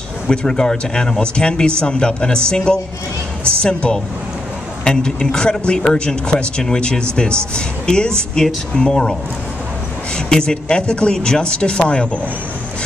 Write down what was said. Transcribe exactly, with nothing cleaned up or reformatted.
With regard to animals can be summed up in a single, simple, and incredibly urgent question, which is this. Is it moral? Is it ethically justifiable?